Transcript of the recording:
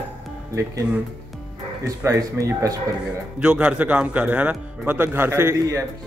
लेकिन इस प्राइस में ये बेस्ट बर्गर है। जो घर से काम कर रहे हैं ना, मतलब घर से।